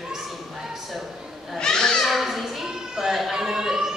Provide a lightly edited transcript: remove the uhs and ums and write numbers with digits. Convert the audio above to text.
It seemed like. So it wasn't always easy, but I know that.